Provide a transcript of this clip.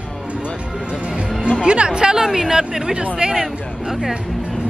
You're not telling me nothing. We just standing. Okay.